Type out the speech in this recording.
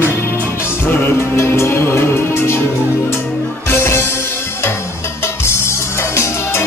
Senden önce.